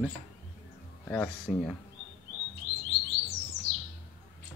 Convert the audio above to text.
Né? É assim, ó.